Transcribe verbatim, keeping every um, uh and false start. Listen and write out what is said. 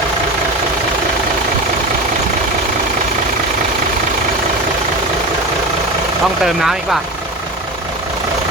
ต้องเติมน้ำอีกป่ะ?